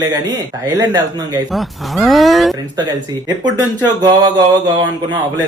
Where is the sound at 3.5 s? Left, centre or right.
Centre.